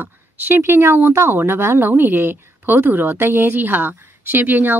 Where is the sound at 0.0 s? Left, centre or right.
Right.